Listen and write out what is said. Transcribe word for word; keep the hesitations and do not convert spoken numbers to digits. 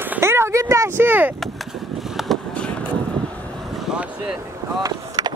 You don't get that shit. Oh shit. Oh.